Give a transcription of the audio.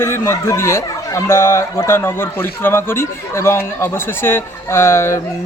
মধ্যে দিয়ে আমরা গোটা নগর পরিক্রমা করি এবং অবশেষে।